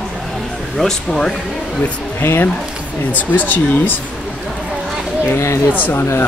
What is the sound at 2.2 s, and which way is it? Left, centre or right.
Speech, left.